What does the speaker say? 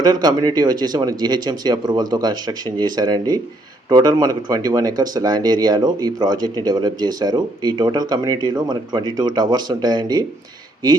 Total community వచ్చేసి మనకు GHMC అప్రూవల్తో construction చేశారండి. టోటల్ మనకు 21 ఎకర్స్ ల్యాండ్ ఏరియాలో ఈ ప్రాజెక్ట్ని డెవలప్ చేశారు. ఈ టోటల్ కమ్యూనిటీలో మనకు 22 టవర్స్ ఉంటాయండి. ఈ